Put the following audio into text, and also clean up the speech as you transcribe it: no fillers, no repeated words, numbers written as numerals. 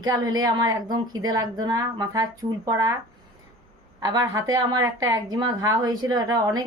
বিকাল হলে আমার একদম খিদে লাগতো না, মাথার চুল পড়া, আবার হাতে আমার একটা একজিমা ঘা হয়েছিল, এটা অনেক।